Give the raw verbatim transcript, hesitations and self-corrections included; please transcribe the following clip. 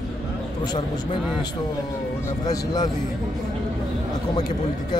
Προσαρμοσμένη στο να βγάζει λάδι ακόμα και πολιτικά.